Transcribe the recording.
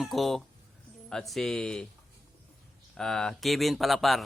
Ko at si Kevin Palapar.